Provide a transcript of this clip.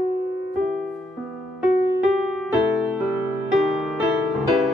(no speech)